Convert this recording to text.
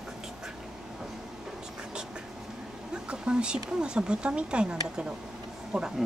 キクキクキク。なんかこの尻尾がさ、豚みたいなんだけど、ほら。